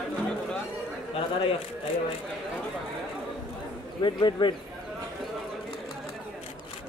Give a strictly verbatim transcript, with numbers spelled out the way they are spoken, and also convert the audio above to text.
Tara tara yo. Tayo. Wait wait wait.